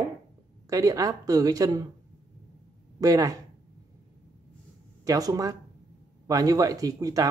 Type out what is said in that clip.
Cái điện áp từ cái chân B này kéo xuống mát, và như vậy thì Q8.